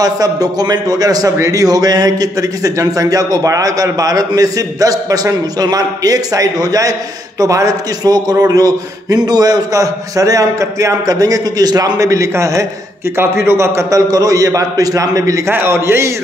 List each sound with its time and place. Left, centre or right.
0.0 s a man's voice: right
15.5 s a man's voice: right